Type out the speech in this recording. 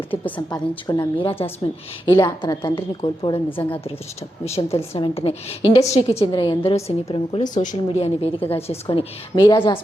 గుర్తింపు సంపాదించుకున్న మీరా జాస్మిన్ ఇలా తన తండ్రిని కోల్పోవడం నిజంగా దురదృష్టం. విషయం తెలిసిన వెంటనే ఇండస్ట్రీకి చెందిన ఎందరో సినీ ప్రముఖులు సోషల్ మీడియాని వేదికగా చేసుకుని మీరా జాస్మిన్.